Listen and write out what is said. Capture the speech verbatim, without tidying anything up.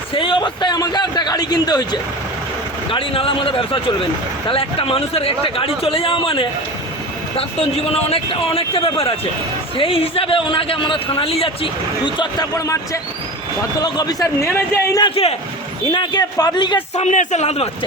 সেই অবস্থায় আমাকে একটা গাড়ি কিনতে হয়েছে। গাড়ি নাহলে আমাদের ব্যবসা চলবে না। তাহলে একটা মানুষের একটা গাড়ি চলে যাওয়া মানে প্রাক্তন জীবনে অনেকটা অনেকটা ব্যাপার আছে। সেই হিসাবে ওনাকে আমরা থানা নিয়ে যাচ্ছি, দু চার থাপ্পড় মারছে। ভদ্রলোক অফিসার নেমে যে ইনাকে ইনাকে পাবলিকের সামনে এসে লাত মারছে।